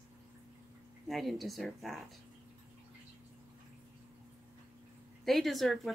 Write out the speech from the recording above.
I didn't deserve that. They deserved what